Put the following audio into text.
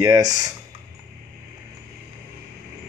Yes.